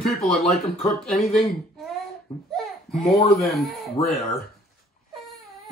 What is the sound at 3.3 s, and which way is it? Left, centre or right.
Speech, centre.